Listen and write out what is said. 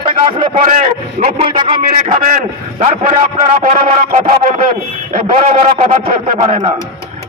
টাকা আসলে পরে 90 টাকা মেরে খাবেন, তারপরে আপনারা বড় বড় কথা বলবেন। এই বড় বড় কথা চলতে পারে না।